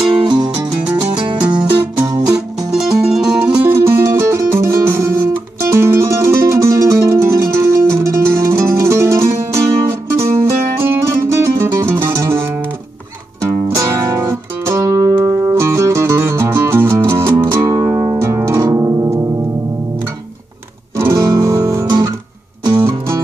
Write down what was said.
(no speech)